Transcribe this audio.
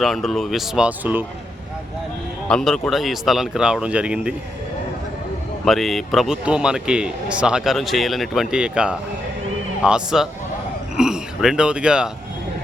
ఆండ్రులు, విశ్వాసులు అందరూ కూడా ఈ స్థలానికి రావడం జరిగింది. మరి ప్రభుత్వం మనకి సహకారం చేయాలనేటువంటి ఒక ఆశ. రెండవదిగా.